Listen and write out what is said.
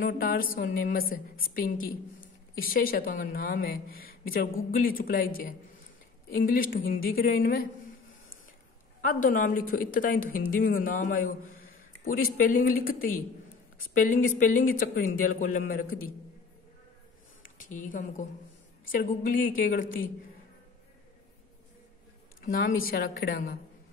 टारसोनेमस स्पिंकी, इससे तो नाम है बेचारा गूगल ही चुकलाई जाए। इंग्लिश टू हिंदी करो इनमें आधो नाम लिखो, इतना ताई तो हिंदी में नाम आयो, पूरी स्पेलिंग लिखते ही स्पेलिंग स्पेलिंग ही चक्कर हिंदी वाले कॉलम में रख दी। ठीक हमको बेचारा गूगल ही के गलती, नाम इच्छा रखड़ांगा।